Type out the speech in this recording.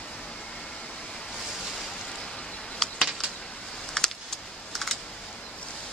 (no speech)